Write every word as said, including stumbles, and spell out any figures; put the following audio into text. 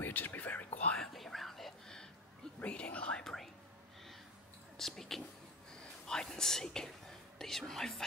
We'll just be very quietly around here, reading library and speaking hide and seek. These were my